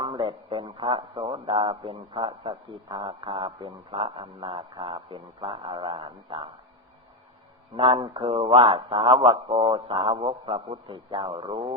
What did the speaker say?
ำเร็จเป็นพระโสดาเป็นพระสกิทาคาเป็นพระอนาคาเป็นพระอรหันตา นั่นคือว่าสาวโกสาวกพระพุทธเจ้ารู้